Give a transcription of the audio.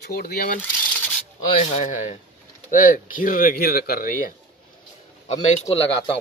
छोड़ दिया मैंने, ओए हाय हाय, अरे घिर घिर कर रही है। अब मैं इसको लगाता हूँ।